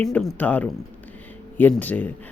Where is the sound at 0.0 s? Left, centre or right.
Centre.